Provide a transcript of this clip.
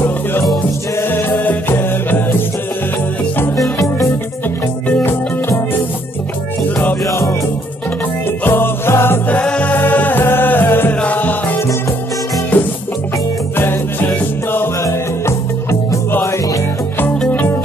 Zrobią z ciebie mężczyznę, zrobią bohatera. Będziesz w nowej wojnie.